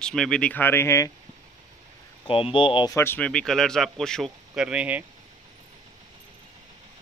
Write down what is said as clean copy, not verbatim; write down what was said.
में भी दिखा रहे हैं, कॉम्बो ऑफर्स में भी कलर्स आपको शो कर रहे हैं।